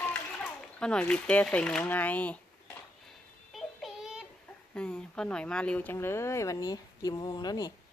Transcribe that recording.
พ่อหน่อยบีบแต่ใส่หนูไง ปี๊บปี๊บ พ่อหน่อยมาเร็วจังเลย วันนี้กี่โมงแล้วนี่